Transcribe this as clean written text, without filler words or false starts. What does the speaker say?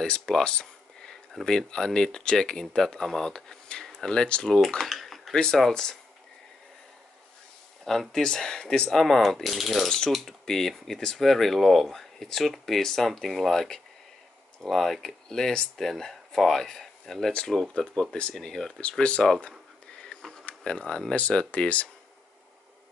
Is plus, and I need to check in that amount. And let's look results. And this amount in here should be, it is very low. It should be something like less than 5. And let's look at what is in here, this result. When I measure this.